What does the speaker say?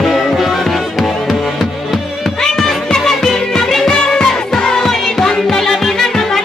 En esta cantina brindando estoy, cuando la vida no.